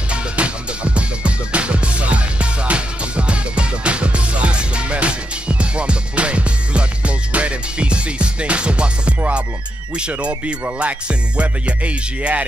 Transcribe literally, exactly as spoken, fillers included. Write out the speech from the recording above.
I'm the, I'm the, I'm the, I'm the, I'm the side, side, I'm the, I'm the, I'm the, I'm the side. This is a message from the blink. Blood flows red and feces stink. So what's the problem? We should all be relaxing, whether you're Asiatic.